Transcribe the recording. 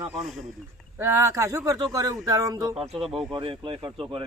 નાખવાનું છે બધું. આ ખાસો ખર્ચો કર્યો ઉતારવામાં તો. ખર્ચો તો બહુ કર્યો, એકલો ખર્ચો કરે.